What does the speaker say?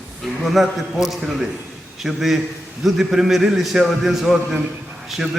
лунати постріли, щоб люди примирилися один з одним, щоб